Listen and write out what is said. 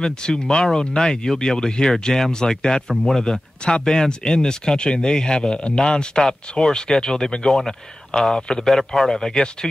Tomorrow night, you'll be able to hear jams like that from one of the top bands in this country, and they have a non-stop tour schedule. They've been going for the better part of, I guess, 2